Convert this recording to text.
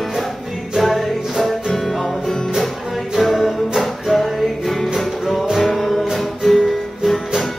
ทำให้ใจฉันอ่อนทำให้เธอว่าใครก็รอ